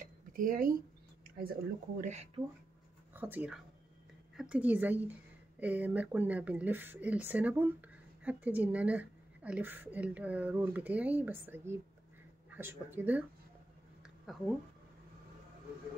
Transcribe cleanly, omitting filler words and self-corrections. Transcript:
بتاعي. عايزه أقول لكم ريحته خطيرة. هبتدي زي ما كنا بنلف السينابون، هبتدي ان أنا الف الرول بتاعي، بس أجيب حشوه كده اهو.